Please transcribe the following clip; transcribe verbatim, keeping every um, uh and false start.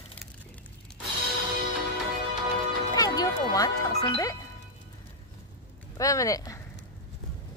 Thank you for one thousand bit. Wait a minute.